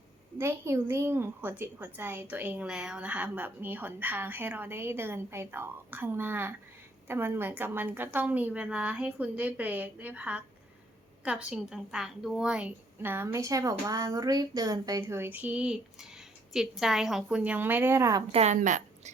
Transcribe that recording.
ได้ healing หัวจิตหัวใจตัวเองแล้วนะคะ แบบมีหนทางให้เราได้เดินไปต่อข้างหน้า แต่มันเหมือนกับมันก็ต้องมีเวลาให้คุณได้เบรกได้พัก กับสิ่งต่างๆด้วยนะ ไม่ใช่แบบว่ารีบเดินไปโดยที่ จิตใจของคุณยังไม่ได้รับการแบบ